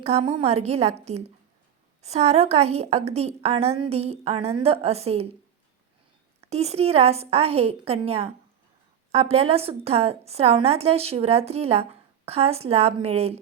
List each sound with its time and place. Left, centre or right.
0.0 s a woman's voice: right
6.4 s a woman's voice: right